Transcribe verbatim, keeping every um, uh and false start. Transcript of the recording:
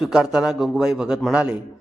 स्वीकारताना गंगूबाई भगत म्हणाले.